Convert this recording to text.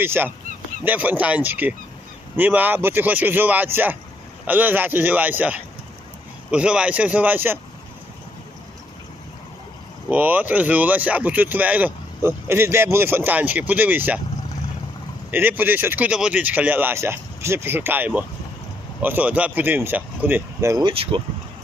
Дивися, де фонтанчики? Нема, бо ти хочеш розуватися. А ну назад озивайся. Озивайся, озивайся. От, розулася, бо тут твердо. Іди, де були фонтанчики, подивися. Іди подивися, откуда водичка лилася. Пішли пошукаємо. Ото, давай подивимося. Куди? На ручку.